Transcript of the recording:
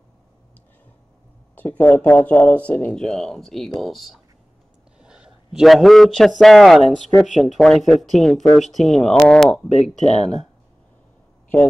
Two-color patch auto, Sidney Jones, Eagles. Jehu Chesson, inscription 2015, first team, all Big Ten. Kansas.